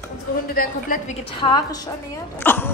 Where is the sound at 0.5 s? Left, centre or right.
Left.